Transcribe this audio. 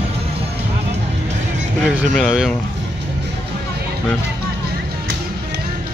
Creo que sí se mira bien, va. Mira.